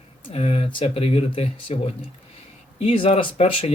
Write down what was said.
це перевірити сьогодні. І зараз перше.